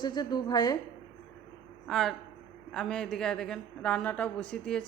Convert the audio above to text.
এসেছে দু ভাইয়ে, আর আমি এদিকে দেখেন রান্নাটাও বসিয়ে দিয়েছি।